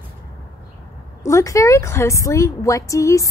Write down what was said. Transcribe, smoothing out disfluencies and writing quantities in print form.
Look very closely. What do you